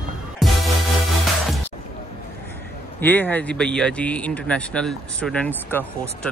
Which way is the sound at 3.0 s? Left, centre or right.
Centre.